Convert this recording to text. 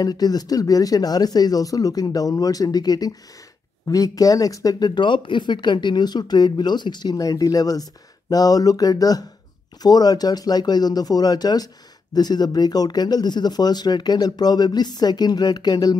And it is still bearish, and RSI is also looking downwards, indicating we can expect a drop if it continues to trade below 1690 levels. Now look at the 4-hour charts. Likewise on the 4-hour charts, this is a breakout candle. This is the first red candle, probably second red candle.